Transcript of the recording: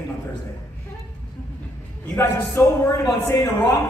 On Thursday. You guys are so worried about saying the wrong